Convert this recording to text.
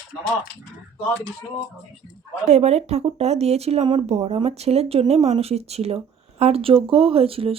এবারের ঠাকুরটা দিয়েছিল আমার বর, আমার ছেলের জন্যে মানসিক ছিল আর যজ্ঞও হয়েছিল।